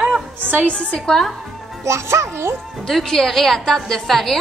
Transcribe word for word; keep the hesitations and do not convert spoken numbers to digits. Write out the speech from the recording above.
Ça ici, c'est quoi? La farine. Deux cuillerées à table de farine.